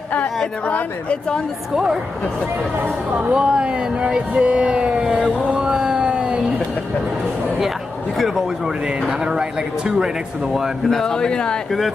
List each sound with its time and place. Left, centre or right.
0.7 s speech: left
2.8 s speech: right
3.3 s speech: centre
5.2 s a sound: centre
8.2 s speech: centre